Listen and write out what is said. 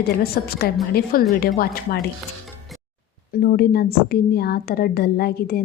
ಇದೆಲ್ಲ ಸಬ್ಸ್ಕ್ರೈಬ್ ಮಾಡಿ, full video watch ಮಾಡಿ. ನೋಡಿ, ನನ್ನ ಸ್ಕಿನ್ ಯಾವ ಥರ ಡಲ್ ಆಗಿದೆ.